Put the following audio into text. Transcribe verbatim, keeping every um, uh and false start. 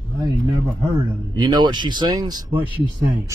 I ain't never heard of it. You know what she sings? What she sings?